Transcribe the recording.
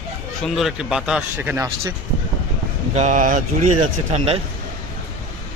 সুন্দর একটি বাতাস সেখানে আসছে, গা জুড়িয়ে যাচ্ছে ঠান্ডায়।